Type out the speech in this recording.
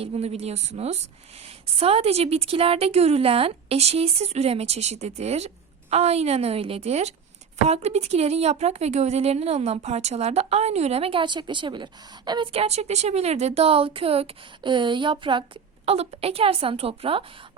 Bunu biliyorsunuz. Sadece bitkilerde görülen eşeysiz üreme çeşididir. Aynen öyledir. Farklı bitkilerin yaprak ve gövdelerinden alınan parçalarda aynı üreme gerçekleşebilir. Evet, gerçekleşebilirdi. Dal, kök, yaprak alıp ekersen toprağa.